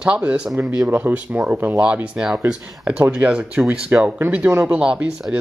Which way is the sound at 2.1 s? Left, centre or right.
Centre.